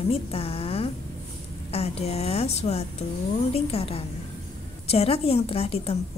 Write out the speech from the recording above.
Mita ada suatu lingkaran. Jarak yang telah ditempuh.